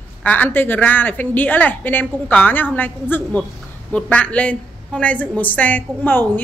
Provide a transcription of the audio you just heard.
Antegra này, phanh đĩa này, bên em cũng có nhá. Hôm nay cũng dựng một bạn lên. Hôm nay dựng một xe cũng màu như.